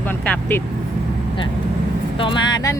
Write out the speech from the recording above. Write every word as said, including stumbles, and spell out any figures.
บอนกาบติด ค่ะ ต่อมาด้าน